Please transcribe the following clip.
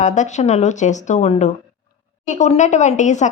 ప్రదక్షిణలు చేస్తూ ఉండు. నీకు ఉన్నటువంటి.